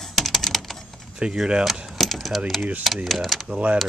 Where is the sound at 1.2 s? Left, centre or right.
Centre.